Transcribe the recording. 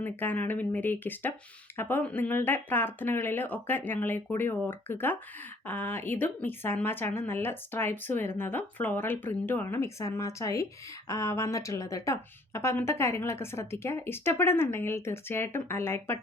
നിൽക്കാനാണ് വിൻമരിക്ക് ഇഷ്ടം. അപ്പോൾ നിങ്ങളുടെ പ്രാർത്ഥനകളിൽ ഒക്കെ ഞങ്ങളെ കൂടി ഓർക്കുക. ഇതും മിക്സ് ആൻഡ് മാച്ചാണ്. നല്ല സ്ട്രൈപ്സ് വരുന്നതും ഫ്ലോറൽ പ്രിൻറ്റുമാണ് മിക്സ് ആൻഡ് മാച്ചായി വന്നിട്ടുള്ളത് കേട്ടോ. അപ്പോൾ അങ്ങനത്തെ കാര്യങ്ങളൊക്കെ ശ്രദ്ധിക്കുക. ഇഷ്ടപ്പെടുന്നുണ്ടെങ്കിൽ തീർച്ചയായിട്ടും ആ ലൈക്ക് ബട്ടൺ.